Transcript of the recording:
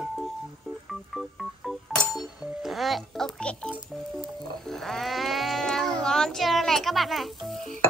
Đấy, ok. À, ngon chưa này các bạn này.